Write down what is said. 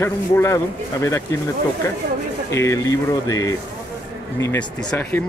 Un volado, a ver a quién le toca el libro de Mi mestizaje.